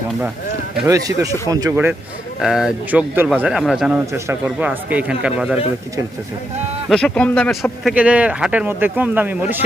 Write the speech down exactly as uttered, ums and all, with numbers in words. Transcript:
আমরা রয়েছি দর্শক পঞ্চগড়ের আহ, জগদল বাজারে। আমরা জানানোর চেষ্টা করব আজকে এখানকার বাজারগুলো কি চলতেছে। দর্শক, কম দামের সব থেকে যে হাটের মধ্যে কম দামি মরিচ।